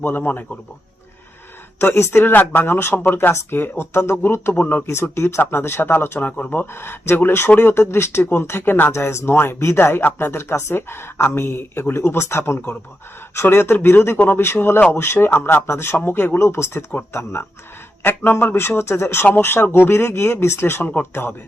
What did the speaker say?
বলে মনে করব। তো স্ত্রীর রাগ ভাঙানো সম্পর্কে আজকে অত্যন্ত গুরুত্বপূর্ণ কিছু টিপস আপনাদের সাথে আলোচনা করব, যেগুলো শরীয়তের দৃষ্টিকোণ থেকে নাজায়েজ নয় বিদায় আপনাদের কাছে আমি এগুলি উপস্থাপন করব। শরীয়তের বিরোধী কোনো বিষয় হলে অবশ্যই আমরা আপনাদের সম্মুখে এগুলো উপস্থিত করতাম না। এক নম্বর বিষয় হচ্ছে যে সমস্যার গভীরে গিয়ে বিশ্লেষণ করতে হবে।